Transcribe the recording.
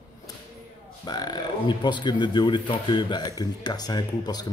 Bin, mi pans ke déo lé tan ke, bin, ke ni kas in kou, parske